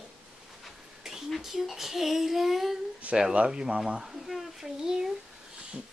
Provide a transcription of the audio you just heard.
Thank you, Kaden. Say I love you, Mama. For you.